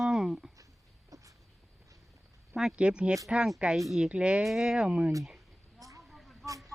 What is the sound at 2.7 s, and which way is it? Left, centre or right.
Speech, centre.